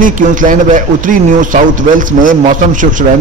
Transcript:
Queensland व उत्तरी new south Wales में मौसम शुष्क रहने।